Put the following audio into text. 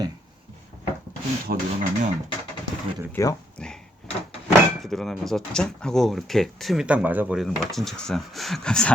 좀 더 늘어나면 보여드릴게요. 네. 이렇게 늘어나면서 짠 하고 이렇게 틈이 딱 맞아버리는 멋진 책상. 감사합니다.